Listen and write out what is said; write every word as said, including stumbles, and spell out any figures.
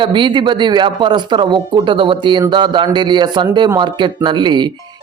ಬೀದಿ ಬದಿ ವ್ಯಾಪಾರಸ್ಥರ ಒಕ್ಕೂಟದ ವತಿಯಿಂದ ದಾಂಡೇಲಿಯ ಸಂಡೇ ಮಾರ್ಕೆಟ್ನಲ್ಲಿ.